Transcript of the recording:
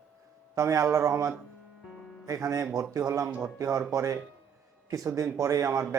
তো আমি আল্লাহর রহমত এখানে ভর্তি হলাম। ভর্তি হওয়ার পরে কিছুদিন পরেই আমার।